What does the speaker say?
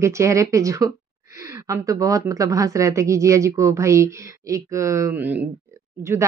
के चेहरे पे जो हम तो बहुत मतलब हंस रहे थे कि जिया जी को भाई एक जुदा।